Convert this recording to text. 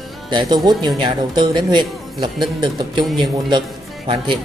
Để thu hút nhiều nhà đầu tư đến huyện, Lộc Ninh được tập trung nhiều nguồn lực, hoàn thiện.